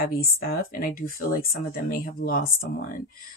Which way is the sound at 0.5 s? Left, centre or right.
Left.